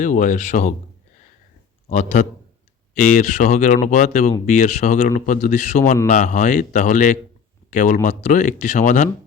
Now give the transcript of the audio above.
Y এর সহগ। অর্থাৎ এ এর সহগের অনুপাত এবং বি এর সহগের অনুপাত যদি সমান না হয়, তাহলে কেবলমাত্র একটি সমাধান।